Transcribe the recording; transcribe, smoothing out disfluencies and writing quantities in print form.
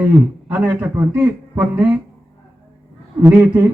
అనేటటువంటి కొన్ని నీతి.